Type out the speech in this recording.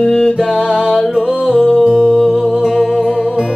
だろう。